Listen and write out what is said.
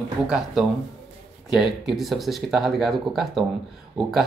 O cartão, que eu disse a vocês que estava ligado com o cartão. O